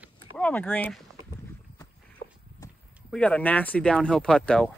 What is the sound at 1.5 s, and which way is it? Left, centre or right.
Horse, centre.